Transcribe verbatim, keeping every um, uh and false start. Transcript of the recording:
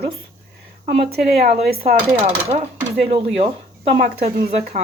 Ama tereyağlı ve sade yağlı da güzel oluyor. Damak tadınıza kalmış.